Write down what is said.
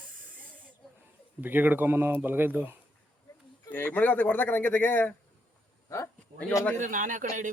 ಬಿಗ್ಗೆ ಗಿಡ್ಕೊಂಬನ ಬಲಗೈದು. ಹೊಡ್ದಾಕ ನಂಗೆ ತೆಗೆ. ನಾನೇ ಕಡೆ.